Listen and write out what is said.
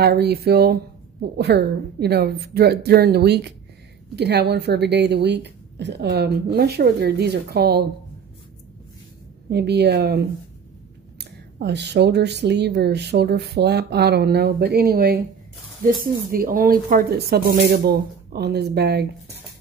However you feel, or, you know, during the week. You can have one for every day of the week. I'm not sure what these are called. Maybe a shoulder sleeve or shoulder flap. I don't know. But anyway, this is the only part that's sublimatable on this bag.